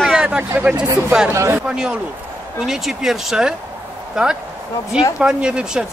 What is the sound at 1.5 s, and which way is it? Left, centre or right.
Speech, centre.